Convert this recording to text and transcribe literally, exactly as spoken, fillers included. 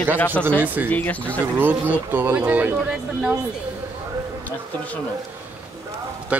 গাছের সাথে নিচে যদি রোদ মুক্ত ভালো লাগে। তুমি শোনো।